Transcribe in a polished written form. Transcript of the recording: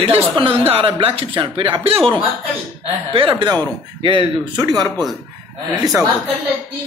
Release பண்ணது வந்து ஆறு black ship channel பேர் அப்படி தான் வரும். பேர் அப்படி தான் வரும். ஷூட்டிங் வரப்போகுது, ரிலீஸ் ஆக போகுது.